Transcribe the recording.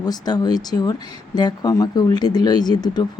অবস্থা হয়েছে ওর। দেখো আমাকে উল্টে দিল এই যে দুটো।